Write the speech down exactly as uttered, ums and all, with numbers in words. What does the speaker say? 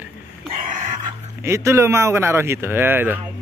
Itu lo mau kena roh itu ya itu.